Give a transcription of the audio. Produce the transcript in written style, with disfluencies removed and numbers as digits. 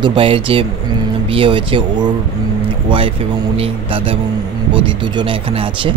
ভাইয়ের যে বিয়ে হয়েছে ওর ওয়াইফ এবং উনি দাদা এবং বৌদি দুজনে এখানে আছে।